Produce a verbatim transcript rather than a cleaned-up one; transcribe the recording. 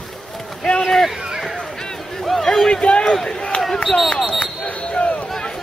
Counter. Here we go. Good job.